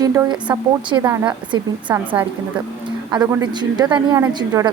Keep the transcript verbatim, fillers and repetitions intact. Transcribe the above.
ജിന്റോയെ support ചെയ്താണ് സിബിൻ സംസാരിക്കുന്നത്. അതുകൊണ്ട് ജിന്റോ തന്നെയാണ് ജിന്റോയുടെ.